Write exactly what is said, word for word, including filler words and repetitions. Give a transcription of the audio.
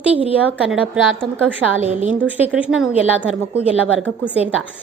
ಹಿರಿಯ ಕನ್ನಡ ಪ್ರಾಥಮಿಕ ಶಾಲೆಯಲ್ಲಿ ಇಂದು ಶ್ರೀಕೃಷ್ಣನು ಎಲ್ಲ ಧರ್ಮಕ್ಕೂ ಎಲ್ಲ ವರ್ಗಕ್ಕೂ ಸೇರಿದ.